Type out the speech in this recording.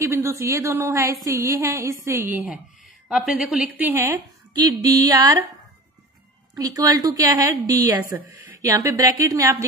बिंदु से ये दोनों है, इससे ये है, इससे ये है। आपने देखो लिखते हैं कि dr equal to क्या है, ds। यहाँ पे ब्रैकेट में आप।